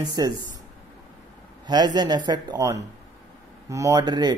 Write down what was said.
Has an effect on moderate.